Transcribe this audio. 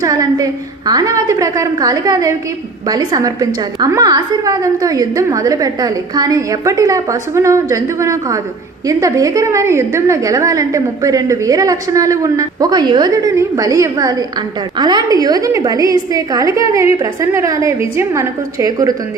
అంటే ఆనవాతి ప్రకారం కాళికాదేవికి బలి సమర్పించాలి. అమ్మ ఆశీర్వాదంతో యుద్ధం మొదలు పెట్టాలి. కానీ ఎప్పటిలా పశువునో జంతువునో కాదు. ఇంత భీకరమైన యుద్ధంలో గెలవాలంటే 32 వీర లక్షణాలు ఉన్న ఒక యోధుడిని బలి ఇవ్వాలి అంటాడు. అలాంటి యోధుని బలి ఇస్తే కాళికాదేవి ప్రసన్నురాలే విజయం మనకు చేకూరుతుంది.